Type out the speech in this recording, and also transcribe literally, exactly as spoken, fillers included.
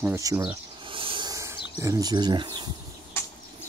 Eci.